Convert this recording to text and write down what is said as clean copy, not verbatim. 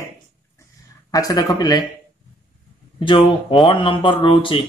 ଆଚ୍ଛା ଦେଖ ପିଲେ, ଯୋଉ ଅଡ୍ ନମ୍ବର ରହୁଛି।